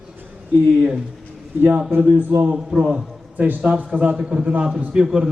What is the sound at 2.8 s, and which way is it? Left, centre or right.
Speech, right.